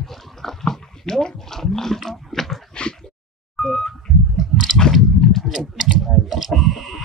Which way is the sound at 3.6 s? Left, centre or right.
Centre.